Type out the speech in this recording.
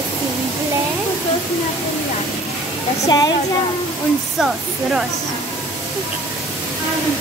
Simple. Cu sos napolitan. Și aici un sos roșu.